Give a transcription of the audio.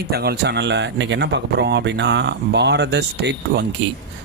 தகவல் சேனலில் இன்றைக்கி என்ன பார்க்க போகிறோம் அப்படின்னா, பாரத ஸ்டேட் வங்கி.